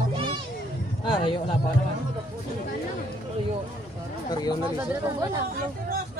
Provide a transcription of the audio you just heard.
Ah, rayo na pa naman. Rayo. Karyo na liso.